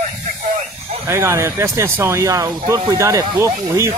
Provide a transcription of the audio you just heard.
Aí galera, presta atenção aí, o todo cuidado é pouco, o rio.